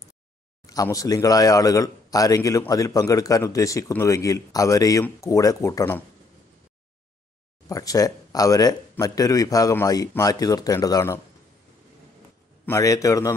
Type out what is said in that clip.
അമുസ്ലിങ്ങളായ ആളുകൾ ആരെങ്കിലും അതിൽ പങ്കെടുക്കാൻ ഉദ്ദേശിക്കുന്നുവെങ്കിൽ അവരെയും കൂടെ കൂട്ടണം. പക്ഷേ അവരെ മറ്റൊരു വിഭാഗമായി മാറ്റി നിർത്തേണ്ടതാണ്. മഴയെ തേടുന്ന